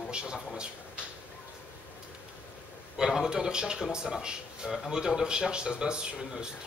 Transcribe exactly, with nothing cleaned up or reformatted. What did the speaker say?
Recherche d'informations. Bon, alors un moteur de recherche, comment ça marche? euh, Un moteur de recherche, ça se base sur une